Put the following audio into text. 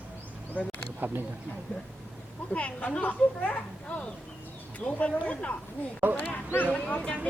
ภาพนิ่งนะ แข่งกันเนาะ ลงไปเลย เนาะ นี่